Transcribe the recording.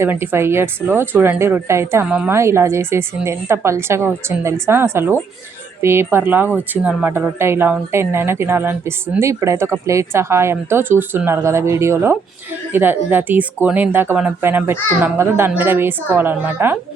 75 ఇయర్స్లో. చూడండి, రొట్టె అయితే అమ్మమ్మ ఇలా చేసేసింది. ఎంత పల్చగా వచ్చింది తెలుసా, అసలు పేపర్ లాగా వచ్చిందనమాట రొట్టె. ఇలా ఉంటే ఎన్నైనా తినాలనిపిస్తుంది. ఇప్పుడైతే ఒక ప్లేట్ సహాయంతో చూస్తున్నారు కదా వీడియోలో, ఇలా ఇలా తీసుకొని ఇందాక మనం పెనం పెట్టుకున్నాం కదా, దాని మీద వేసుకోవాలన్నమాట.